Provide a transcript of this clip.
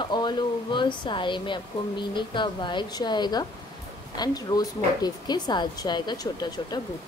All over sari में आपको मीने का वर्क जाएगा and rose motive के साथ जाएगा, छोटा छोटा बूटी।